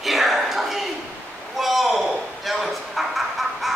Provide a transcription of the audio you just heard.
Here, cookie! Whoa! That was...